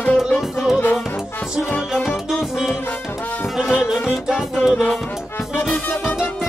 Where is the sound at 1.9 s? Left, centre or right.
Centre.